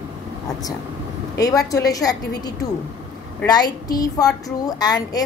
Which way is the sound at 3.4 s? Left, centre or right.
Centre.